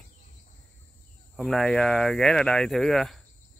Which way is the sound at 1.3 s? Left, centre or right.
Centre.